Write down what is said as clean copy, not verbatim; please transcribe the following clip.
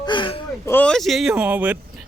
โอ้ยเสียยี่ห้อเบิด